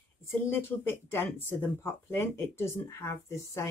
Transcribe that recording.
It's a little bit denser than poplin. It doesn't have the